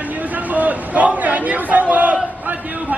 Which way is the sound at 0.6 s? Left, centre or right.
Right.